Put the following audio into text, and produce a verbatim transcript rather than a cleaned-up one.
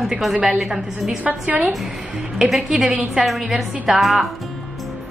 Tante cose belle, tante soddisfazioni. E per chi deve iniziare l'università.